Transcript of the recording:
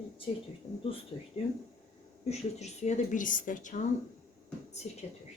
Çiçək tökdüm, duz tökdüm. 3 litr suya da 1 stəkan sirkə tökdüm.